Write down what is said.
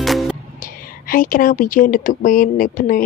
ហើយក្រៅពីយើងទទួលបាននៅផ្នែ